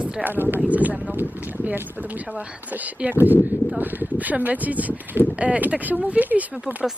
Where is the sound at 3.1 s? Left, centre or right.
Right.